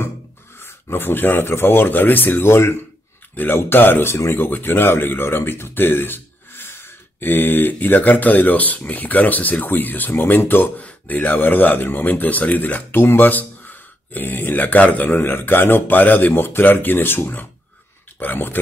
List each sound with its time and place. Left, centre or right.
0.6 s speech: left